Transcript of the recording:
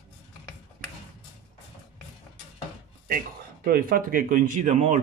Ecco, però il fatto che coincida molto.